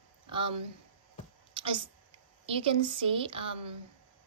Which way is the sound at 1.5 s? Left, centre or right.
Centre.